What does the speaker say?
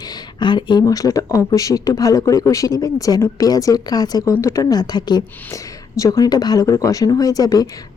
আর এই মশলাটা অবশ্যই একটু ভালো করে কষিয়ে নেবেন যেন পেঁয়াজের কাঁচা গন্ধটা না থাকে। যখন এটা ভালো করে কষানো হয়ে যাবে,